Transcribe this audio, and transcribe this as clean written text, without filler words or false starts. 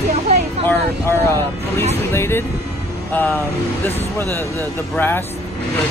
Are police related. This is where the brass, the